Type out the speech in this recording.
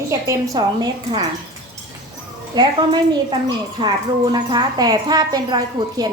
จะเต็ม 2 เมตรค่ะ และก็ไม่มีตำหนิขาดรูนะคะ แต่ถ้าเป็นรอยขูดเขียน